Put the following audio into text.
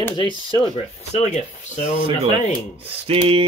Is a Sigilyph, so nothing. Steam.